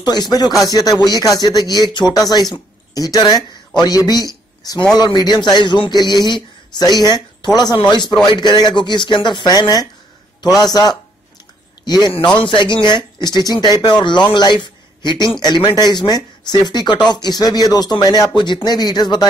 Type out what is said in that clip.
तो इसमें जो खासियत है वो ये खासियत है कि ये एक छोटा सा हीटर है और ये भी स्मॉल और medium size room के लिए ही सही है। थोड़ा सा नॉइस प्रोवाइड करेगा क्योंकि इसके अंदर फैन है, थोड़ा सा ये नॉन सैगिंग है, स्टिचिंग टाइप है और long life heating element है इसमें। Safety cut off इसमें भी है दोस्तों। मैंने आपको जितने भी हीटर्स बताए।